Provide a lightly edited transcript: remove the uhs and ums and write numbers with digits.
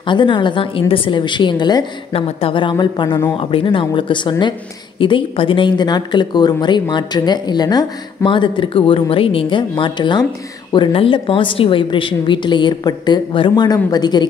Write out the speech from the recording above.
அதனால தான் இந்த சில விஷயங்களை நம்ம தவறாமல் பண்ணணும் அப்படின்னு நான் உங்களுக்கு சொன்னேன். இதை 15 நாட்களுக்கு ஒரு முறை மாற்றுங்க, இல்லைன்னா மாதத்திற்கு ஒரு முறை நீங்கள் மாற்றலாம். ஒரு நல்ல பாசிட்டிவ் வைப்ரேஷன் வீட்டில் ஏற்பட்டு வருமானம் அதிகரிக்க.